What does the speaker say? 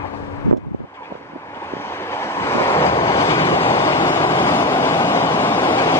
(no speech)